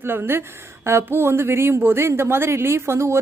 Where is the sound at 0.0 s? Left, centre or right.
Right.